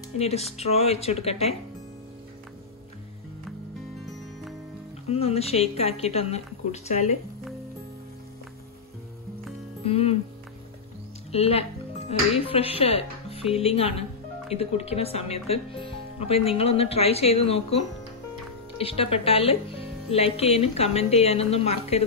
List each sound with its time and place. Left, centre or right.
0.2 s speech: left
5.0 s speech: left
9.8 s speech: centre
11.3 s speech: centre